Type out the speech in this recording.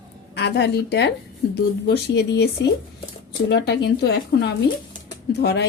আধা লিটার দুধ বসিয়ে দিয়েছি। চুলাটা কিন্তু এখনো আমি ধরাই।